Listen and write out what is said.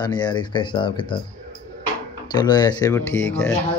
नहीं यार इसका हिसाब किताब। चलो ऐसे भी ठीक है।